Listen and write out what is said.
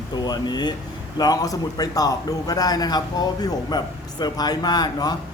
ตัวนี้ลองเอาสมุดไปตอกดูก็ได้นะครับ เพราะว่าพี่หงแบบเซอร์ไพรส์มากเนาะ